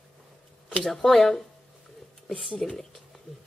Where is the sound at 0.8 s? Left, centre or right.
Centre.